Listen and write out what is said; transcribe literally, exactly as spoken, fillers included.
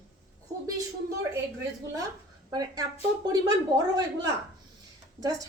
খুবই সুন্দর এই ড্রেসগুলা, মানে এত পরিমাণ বড় এগুলা, জাস্ট।